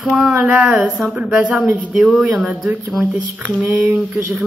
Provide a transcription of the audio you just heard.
Point là, c'est un peu le bazar mes vidéos, il y en a deux qui ont été supprimées, une que j'ai